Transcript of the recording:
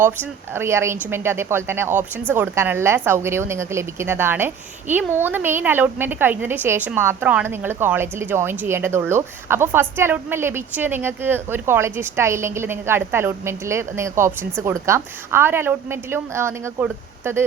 Option rearrangement, അതേപോലെ തന്നെ options കൊടുക്കാനുള്ള സൗകര്യവും നിങ്ങൾക്ക് ലഭിക്കുന്നതാണ്. ഈ മൂന്ന് മെയിൻ അലോട്ട്മെൻറ്റ് കഴിഞ്ഞതിന് ശേഷം മാത്രമാണ് നിങ്ങൾ കോളേജിൽ ജോയിൻ ചെയ്യേണ്ടതുള്ളൂ. അപ്പോൾ ഫസ്റ്റ് അലോട്ട്മെൻറ്റ് ലഭിച്ച് നിങ്ങൾക്ക് ഒരു കോളേജ് ഇഷ്ടമായില്ലെങ്കിൽ നിങ്ങൾക്ക് അടുത്ത അലോട്ട്മെൻറ്റിൽ നിങ്ങൾക്ക് ഓപ്ഷൻസ് കൊടുക്കാം. ആ ഒരു അലോട്ട്മെൻറ്റിലും നിങ്ങൾക്ക് കൊടുത്തത്.